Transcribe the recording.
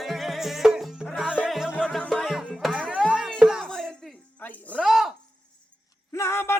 రావే ఓ దమయంతి. ఏయ్ దమయంతి. రా. నా.